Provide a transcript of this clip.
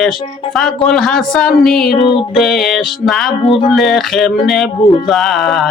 পাগল হাসান নিরুদ্দেশ, না বুঝলে কেমনে বুঝাই।